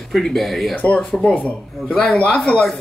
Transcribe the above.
Pretty bad, yeah. For both of them. Because I ain't gonna lie, I feel like